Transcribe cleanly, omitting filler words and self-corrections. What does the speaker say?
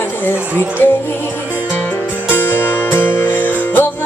Every day.